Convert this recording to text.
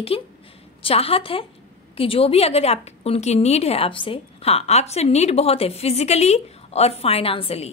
लेकिन चाहत है कि जो भी अगर आप उनकी नीड है आपसे, हाँ आपसे नीड बहुत है फिजिकली और फाइनेंशियली।